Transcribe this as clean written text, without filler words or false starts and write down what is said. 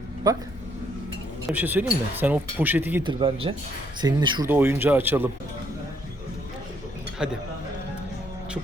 Bak. Bir şey söyleyeyim mi? Sen o poşeti getir bence. Seninle şurada oyuncağı açalım. Hadi. Çok.